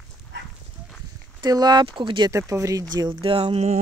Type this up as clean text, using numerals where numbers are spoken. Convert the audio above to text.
Ты лапку где-то повредил, да,